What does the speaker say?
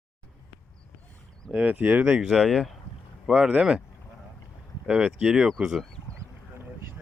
Evet, yeri de güzel ya. Var değil mi? Evet, geliyor kuzu.